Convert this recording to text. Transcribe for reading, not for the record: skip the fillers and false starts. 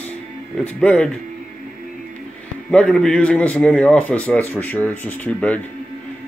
It's big. Not going to be using this in any office, that's for sure. It's just too big.